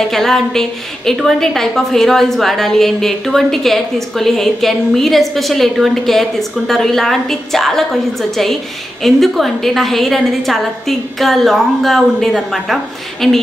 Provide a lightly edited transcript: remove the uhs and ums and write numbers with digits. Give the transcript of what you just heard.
Like ఎలా అంటే ఎటువంటి type of hair oils వాడాలి అండ్ ఎటువంటి కేర్ తీసుకోవాలి హెయిర్కి, అండ్ మీరు ఎస్పెషల్ ఎటువంటి కేర్ తీసుకుంటారు, ఇలాంటి చాలా క్వశ్చన్స్ వచ్చాయి. ఎందుకు అంటే నా హెయిర్ అనేది చాలా థిక్గా లాంగ్గా ఉండేదన్నమాట. అండ్.